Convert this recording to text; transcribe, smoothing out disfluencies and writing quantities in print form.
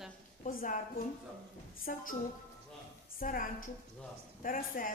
Озарко, Савчук, Саранчук, Тарасевич.